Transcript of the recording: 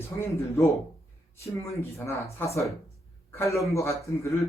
성인들도 신문기사나 사설, 칼럼과 같은 글을